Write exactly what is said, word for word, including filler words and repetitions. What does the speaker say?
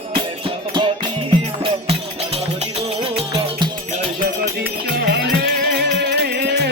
Jay Jagadish Hare.